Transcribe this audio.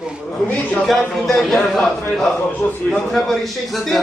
Розумієте, 5 людей. Я завтра этот вопрос Нам треба рішити з тим.